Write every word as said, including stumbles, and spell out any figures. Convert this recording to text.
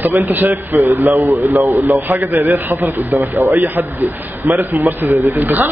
طب انت شايف لو لو لو حاجة زي ديت حصلت قدامك أو اي حد مارس ممارسة زي ديت انت؟